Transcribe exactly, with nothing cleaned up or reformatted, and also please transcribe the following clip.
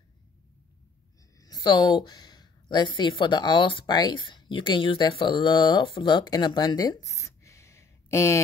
So let's see, for the allspice, you can use that for love, luck, and abundance. And